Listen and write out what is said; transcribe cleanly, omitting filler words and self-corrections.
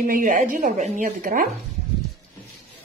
ما يعادل 400 غرام.